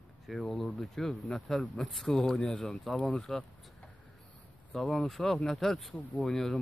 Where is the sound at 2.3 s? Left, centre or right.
Centre.